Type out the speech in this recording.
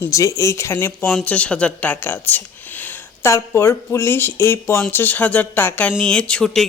যে এইখানে 50,000 টাকা আছে। তারপর পুলিশ এই 50,000 টাকা নিয়ে ছুটে।